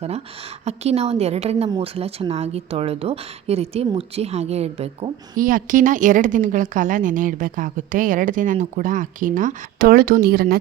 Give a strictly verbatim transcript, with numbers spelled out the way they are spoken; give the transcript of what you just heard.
ಅಕ್ಕಿನ ಒಂದು ಎರಡರಿಂದ ಮೂರು ಸಲ ಚೆನ್ನಾಗಿ ತೊಳೆದು ಈ ರೀತಿ ಮುಚ್ಚಿ ಹಾಗೆ ಇಡಬೇಕು. ಈ ಅಕ್ಕಿನ ಎರಡು ದಿನಗಳ ಕಾಲ ನೆನೆ ಇಡಬೇಕಾಗುತ್ತೆ. ಎರಡು ದಿನನೂ ಕೂಡ ಅಕ್ಕಿನ ತೊಳೆದು ನೀರನ್ನು.